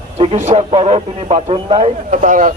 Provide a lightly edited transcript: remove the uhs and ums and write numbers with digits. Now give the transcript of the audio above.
চিকিৎসার পরও তিনি বাঁচেন নাই। তারা।